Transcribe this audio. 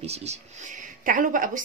جيجي. تعالوا بقى بص.